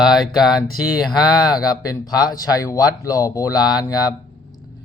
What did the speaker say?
รายการที่5ครับเป็นพระชัยวัดหล่อโบราณครับ